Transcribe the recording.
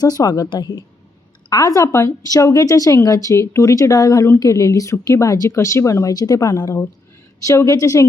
स्वागत आहे. आज आपण शेवग्याच्या शेंगाची तुरीची डाळ घालून केलेली सुकी भाजी कशी बनवायची ते पाहणार आहोत. शेवग्याच्या शेंगा.